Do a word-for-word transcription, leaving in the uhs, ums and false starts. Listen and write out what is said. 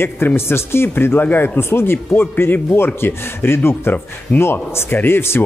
Некоторые мастерские предлагают услуги по переборке редукторов, но, скорее всего,